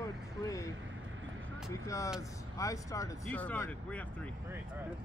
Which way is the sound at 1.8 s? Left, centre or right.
Centre.